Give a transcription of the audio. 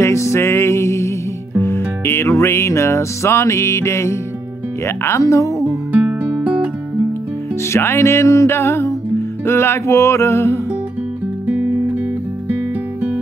They say it'll rain a sunny day. Yeah, I know. Shining down like water.